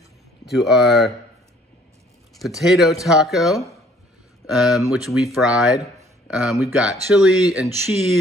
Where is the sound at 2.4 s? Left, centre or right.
Centre.